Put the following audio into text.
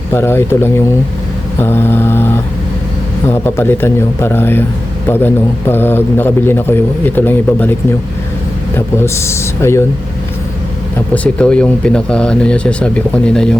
Para ito lang yung papalitan nyo para pag nakabili na kayo, ito lang ibabalik nyo. Tapos ayun. Tapos ito yung pinaka ano niya, sinasabi ko kanina, yung